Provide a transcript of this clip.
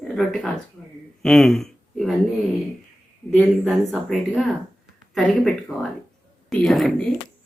రొట్టె కాల్చుకోవాలండి. ఇవన్నీ దేనికి దాన్ని సపరేట్గా తరిగి పెట్టుకోవాలి. తీయాలండి.